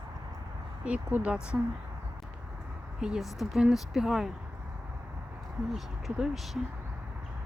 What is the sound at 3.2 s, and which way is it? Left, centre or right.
Speech, centre.